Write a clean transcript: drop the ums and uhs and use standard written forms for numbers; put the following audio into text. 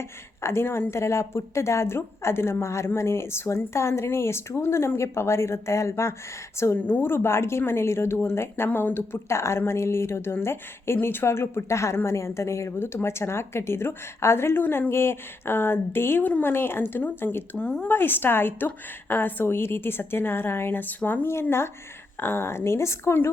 ಅದೇನೋ ಅಂತಾರಲ್ಲ, ಪುಟ್ಟದಾದರೂ ಅದು ನಮ್ಮ ಅರಮನೆ. ಸ್ವಂತ ಅಂದ್ರೇ ಎಷ್ಟೊಂದು ನಮಗೆ ಪವರ್ ಇರುತ್ತೆ ಅಲ್ವಾ? ಸೊ 100 ಬಾಡಿಗೆ ಮನೇಲಿರೋದು ಅಂದರೆ, ನಮ್ಮ ಒಂದು ಪುಟ್ಟ ಅರಮನೆಯಲ್ಲಿ ಇರೋದು ಅಂದರೆ ಇದು ನಿಜವಾಗ್ಲೂ ಪುಟ್ಟ ಅರಮನೆ ಅಂತಲೇ ಹೇಳ್ಬೋದು. ತುಂಬ ಚೆನ್ನಾಗಿ ಕಟ್ಟಿದ್ರು. ಅದರಲ್ಲೂ ನನಗೆ ದೇವ್ರ ಮನೆ ಅಂತಲೂ ನನಗೆ ತುಂಬ ಇಷ್ಟ ಆಯಿತು. ಸೊ ಈ ರೀತಿ ಸತ್ಯನಾರಾಯಣ ಸ್ವಾಮಿಯನ್ನು ನೆನೆಸ್ಕೊಂಡು.